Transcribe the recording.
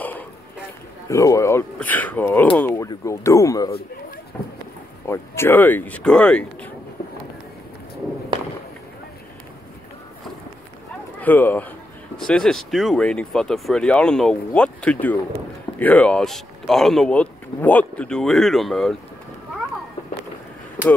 You know, I don't know what you're gonna do, man. Like, jeez, great. Huh. Since it's still raining, Father Freddy, I don't know what to do. Yeah, I don't know what to do either, man.